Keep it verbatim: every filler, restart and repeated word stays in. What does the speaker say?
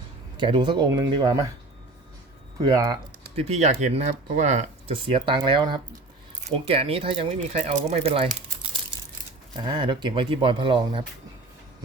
แกะดูสักองค์หนึ่งดีกว่ามา เผื่อพี่ๆอยากเห็นนะครับ เพราะว่าจะเสียตังค์แล้วนะครับ องค์แกะนี้ถ้ายังไม่มีใครเอาก็ไม่เป็นไร อ่าเดี๋ยวเก็บไว้ที่บอยพระรองนะครับ